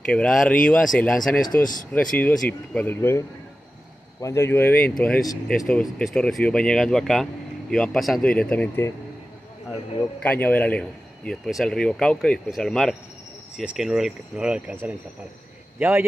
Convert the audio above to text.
Quebrada arriba se lanzan estos residuos y cuando llueve, entonces estos residuos van llegando acá y van pasando directamente al río Cañaveralejo y después al río Cauca y después al mar, si es que no lo alcanzan a tapar. Ya va.